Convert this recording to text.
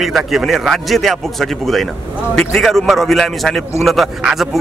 के भने राज्य त्यहाँ पुग्छ कि पुग्दैन। व्यक्तिका रूपमा रवि लामिछाने पुग्न त आज।